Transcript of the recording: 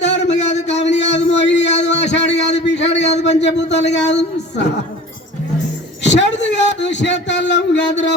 ధర్మ కాదు, కామిని కాదు, మోహిని కాదు, ఆషాఢి కాదు, పీషాడి కాదు, పంచభూతాలు కాదు, షడుదు కాదు, శేతాళం కాదురా.